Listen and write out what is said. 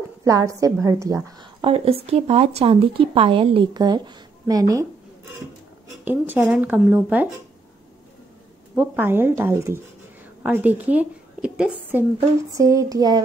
Flower से भर दिया। और उसके बाद चांदी की पायल लेकर मैंने इन चरण कमलों पर वो पायल डाल दी। और देखिए इतने सिंपल से DIY।